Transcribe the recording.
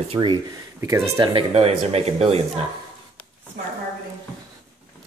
3, because instead of making millions, they're making billions now. Smart marketing.